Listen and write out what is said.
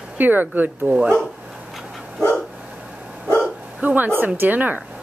You're a good boy. Who wants some dinner?